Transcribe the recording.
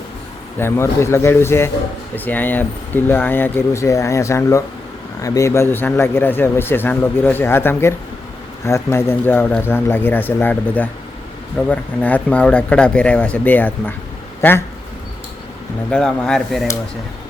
જ્યાં મોરપીસ લગાડ્યું છે, પછી અહીંયા ટીલો અહીંયા કર્યું છે, અહીંયા સાંડલો, આ બે બાજુ સાંડલા કર્યા છે, વચ્ચે સાંડલો કર્યો છે. હાથ આમ કર, હાથમાં તેને જો આવડા સાંડલા કર્યા છે લાડ બધા, બરોબર. અને હાથમાં આવડા કડા પહેરાવ્યા છે બે હાથમાં, કા, અને ગળામાં હાર પહેરાવ્યો છે.